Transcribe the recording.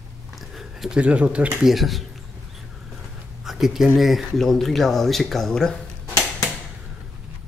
Estas son las otras piezas. Aquí tiene laundry, lavado y secadora.